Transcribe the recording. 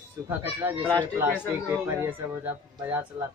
सूखा कचरा जैसे प्लास्टिक, पेपर ये सब होता है, बाजार से लाते।